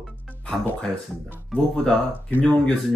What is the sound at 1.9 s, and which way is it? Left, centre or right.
Speech, left.